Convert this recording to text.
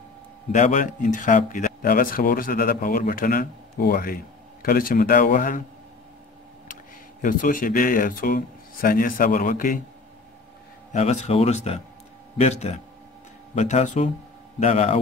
دا به انتخاب کړئ. د هغه څخه به وروسته دا د power بټنه ووهئ. کله چې مو دا ووهل، یو څو شیبې یا څو ثانیې صبر وکړئ. هغه څخه وروسته بیرته به تاسو دغه.